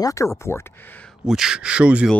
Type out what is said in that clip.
Market report, which shows you the